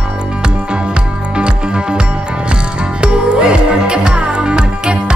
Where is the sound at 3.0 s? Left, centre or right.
Right.